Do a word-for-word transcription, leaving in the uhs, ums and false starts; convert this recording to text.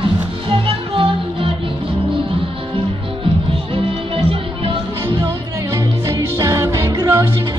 Przyjaciel wiosny do grającej żaby grosik.